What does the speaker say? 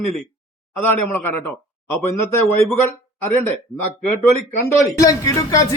മുന്നിൽ. അതാണ് നമ്മളെ കട കേട്ടോ. അപ്പൊ ഇന്നത്തെ വൈബുകൾ അറിയണ്ടേ? എന്നാ കേട്ടോലി കണ്ടോലി. കിടുക്കാച്ചി.